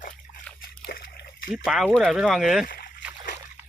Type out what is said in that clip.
มีปลาวุ้นอะพี่น้องเอ้ย